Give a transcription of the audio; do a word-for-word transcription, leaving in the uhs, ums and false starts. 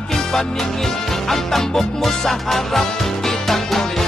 Aking paningin, ang tambok mo sa harap, kita ko rin.